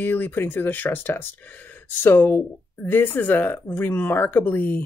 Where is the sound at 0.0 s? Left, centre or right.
Left.